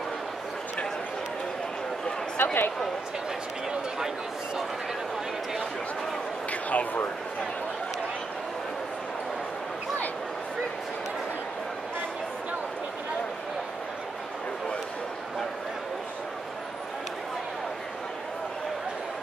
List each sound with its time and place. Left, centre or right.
2.3 s speech: left
6.5 s a man's voice: left